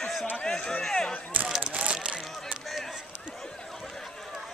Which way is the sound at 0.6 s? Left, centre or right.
Left.